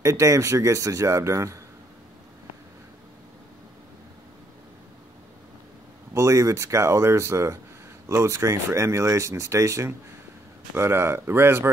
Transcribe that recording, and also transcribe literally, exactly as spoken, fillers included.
It damn sure gets the job done. I believe it's got, oh, there's the load screen for EmulationStation. But uh, the Raspberry